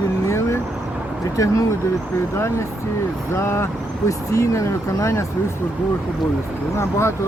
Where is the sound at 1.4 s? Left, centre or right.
Left.